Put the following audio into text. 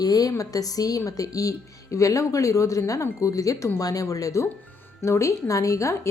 A ಮತ್ತು C ಮತ್ತು E ಇವೆಲ್ಲವುಗಳು ಇರೋದ್ರಿಂದ ನಮ್ಮ ಕೂದಲಿಗೆ ತುಂಬಾ ಒಳ್ಳೆಯದು. ನೋಡಿ, ನಾನೀಗ.